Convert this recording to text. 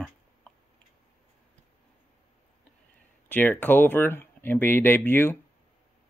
Jarrett Culver, NBA debut.